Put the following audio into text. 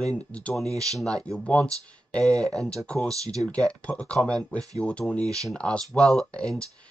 In the donation that you want, and of course you do get put a comment with your donation as well. And